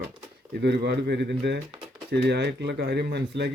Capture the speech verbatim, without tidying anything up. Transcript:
ഇതൊരുപാട് പേര് ഇതിന്റെ ശരിയായിട്ടുള്ള കാര്യം മനസ്സിലാക്കി.